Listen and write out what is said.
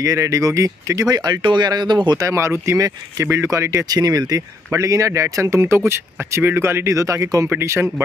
है रेडिगो की, क्योंकि भाई अल्टो वगैरह का तो वो होता है मारुति में कि बिल्ड क्वालिटी अच्छी नहीं मिलती, बट लेकिन यार डैटसन तुम तो कुछ अच्छी बिल्ड क्वालिटी दो ताकि कंपटीशन।